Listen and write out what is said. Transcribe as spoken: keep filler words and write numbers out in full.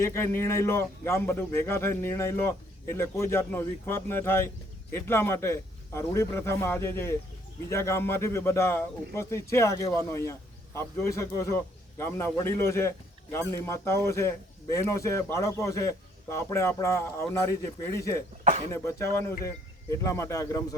જે કંઈ નિર્ણય લો, ગામ બધું ભેગા થઈને નિર્ણય લો, એટલે કોઈ જાતનો વિખવાદ ન થાય. એટલા માટે આ રૂઢિ પ્રથામાં આજે જે બીજા ગામમાંથી બી બધા ઉપસ્થિત છે આગેવાનો, અહીંયા આપ જોઈ શકો છો, ગામના વડીલો છે, ગામની માતાઓ છે, બહેનો છે, બાળકો છે. તો આપણે આપણા આવનારી જે પેઢી છે એને બચાવવાનું છે, એટલા માટે આ ગ્રામ.